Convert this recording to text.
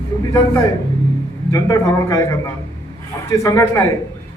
शेवटी जनता आहे, जनता ठरवून काय करणार. आमची संघटना आहे.